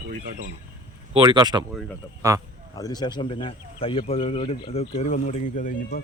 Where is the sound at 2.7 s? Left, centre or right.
Centre; by 6.0 s left.